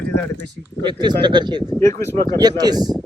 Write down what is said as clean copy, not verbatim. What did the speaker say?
झाडे तशी? 31 प्रकारची आहेत. 21 प्रकारची झाडं. 31.